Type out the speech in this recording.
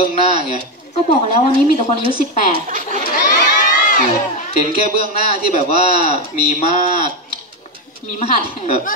องหน้าไง ก็บอกแล้ววันนี้มีแต่คนอายุ18 เห็นแค่เบื้องหน้าที่แบบว่ามีมาด มีมาด แบบ